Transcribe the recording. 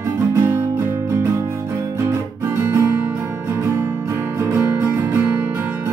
(no speech)